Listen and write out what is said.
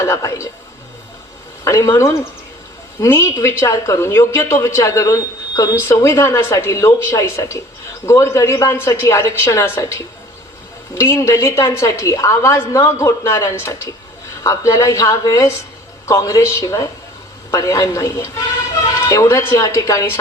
आला पाहिजे. आणि म्हणून नीट विचार करून, योग्य तो विचार करून करून संविधानासाठी, लोकशाहीसाठी, गोरगरिबांसाठी, आरक्षणासाठी, दीन दलितांसाठी, आवाज न घोटणाऱ्यांसाठी आपल्याला ह्या वेळेस काँग्रेसशिवाय पर्याय नाही आहे. एवढंच या ठिकाणी.